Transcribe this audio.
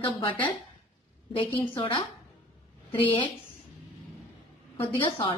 Cup butter, baking soda, 3 eggs, కొద్దిగా salt.